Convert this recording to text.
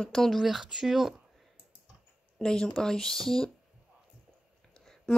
Temps d'ouverture. Là, ils ont pas réussi.